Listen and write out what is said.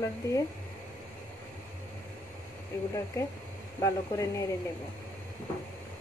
দিয়ে এগুলোকে ভালো করে নেড়ে নেব।